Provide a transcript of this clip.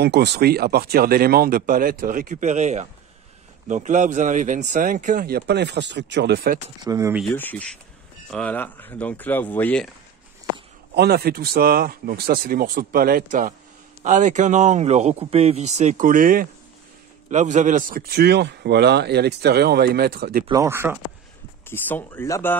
Construit à partir d'éléments de palettes récupérés. Donc là, vous en avez 25. Il n'y a pas l'infrastructure de fait. Je me mets au milieu, chiche. Voilà. Donc là, vous voyez, on a fait tout ça. Donc ça, c'est des morceaux de palette avec un angle recoupé, vissé, collé. Là, vous avez la structure. Voilà. Et à l'extérieur, on va y mettre des planches qui sont là-bas.